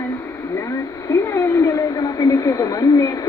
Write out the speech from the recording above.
Na China yaendeleza mapendekezo manne.